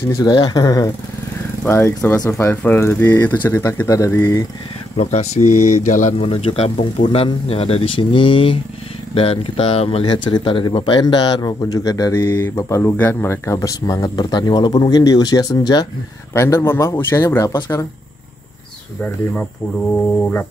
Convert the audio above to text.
Sini sudah ya. Baik, Sobat Survivor, jadi itu cerita kita dari lokasi jalan menuju Kampung Punan yang ada di sini. Dan kita melihat cerita dari Bapak Endar maupun juga dari Bapak Lugan, mereka bersemangat bertani walaupun mungkin di usia senja. Pak Endar, mohon maaf, usianya berapa sekarang? Sudah 58.